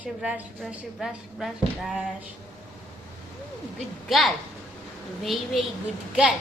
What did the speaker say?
Brush, brush, brush, brush, brush. Good girl, very very good girl.